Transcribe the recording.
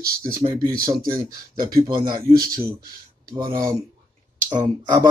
This may be something that people are not used to, but.